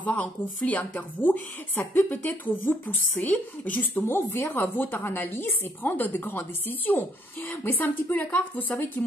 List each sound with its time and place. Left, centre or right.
0.0 s a woman's voice: left